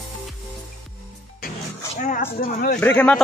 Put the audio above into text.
Brekhe ma.